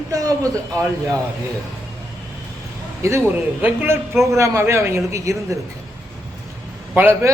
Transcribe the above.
ரெண்டாவது ஆள் யார்? இது ஒரு ரெகுலர் ப்ரோக்ராமாகவே அவங்களுக்கு இருந்திருக்கு. பல பேர்.